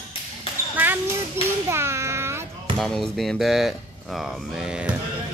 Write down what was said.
Mommy was being bad. Mama was being bad? Oh, man.